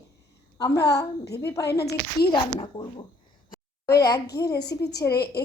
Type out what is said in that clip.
আমরা ভেবে পাই না যে কী রান্না করব। এর একঘেয়ে রেসিপি ছেড়ে।